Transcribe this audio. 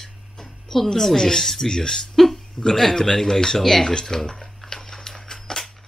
Puns No, we're going to eat them anyway, so we just thought.